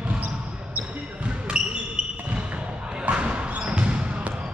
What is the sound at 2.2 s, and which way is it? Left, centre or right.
Basketball bounce, right.